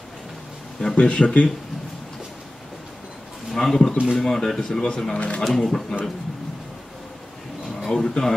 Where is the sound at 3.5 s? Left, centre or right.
Centre.